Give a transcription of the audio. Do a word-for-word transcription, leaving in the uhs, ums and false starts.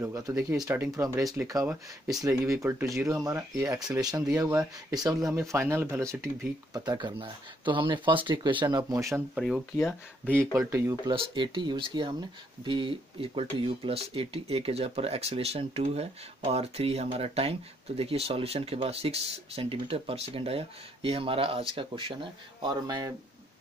होगा। तो देखिए, starting from rest लिखा हुआ है, इसलिए you equal to zero हमारा ये एक्सेलेरेशन दिया हुआ है। इसका मतलब हमें फाइनल वेलोसिटी भी पता करना है। तो हमने first equation of motion प्रयोग किया, v equal to u plus a t use किया हमने, v equal to u plus a t, a के जगह पर एक्सेलेरेशन टू है और थ्री है हमारा टाइम। तो देखिए, सॉल्यूशन के बाद सिक्स सेंटीमीटर पर सेकेंड आया। ये हमारा आज का क्वेश्चन है और मैं।